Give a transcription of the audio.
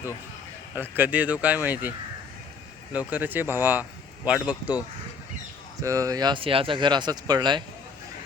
तो आता कधी येतो काय माहिती. लवकरच ये भावा, वाट बघतो. तर या सिंहाचा घर असाच पडला आहे.